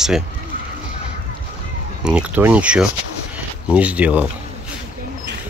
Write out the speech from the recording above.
Никто ничего не сделал.